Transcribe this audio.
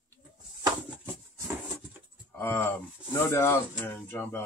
No Doubt and John.